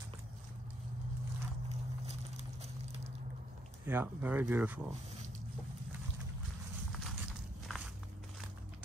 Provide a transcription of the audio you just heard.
Yeah, very beautiful.